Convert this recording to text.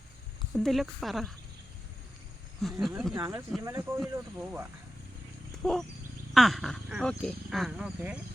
എന്തെങ്കിലുമൊക്കെ പറ. ഞങ്ങൾ തിരുമല കോവിലോട്ട് പോവുക. ഓ, ആ, ഓക്കെ. ആ, ഓക്കെ.